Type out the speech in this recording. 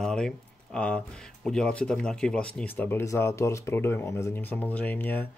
A udělat si tam nějaký vlastní stabilizátor s proudovým omezením samozřejmě.